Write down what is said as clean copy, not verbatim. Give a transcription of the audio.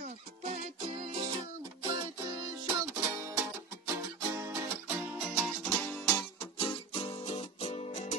PlayStation, PlayStation.